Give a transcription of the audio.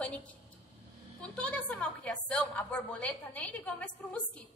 Paniquito. Com toda essa malcriação, a borboleta nem ligou mais pro mosquito.